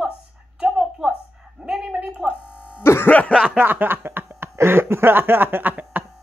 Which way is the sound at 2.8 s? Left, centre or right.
Left.